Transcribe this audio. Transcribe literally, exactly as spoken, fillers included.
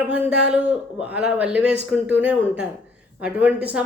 ప్రబంధాలు అలా వల్లివేసుకుంటూనే ఉంటారు. అటువంటి.